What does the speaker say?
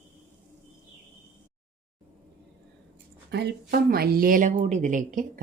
അല്പം മല്ലിയില കൂടി ഇതിലേക്ക്.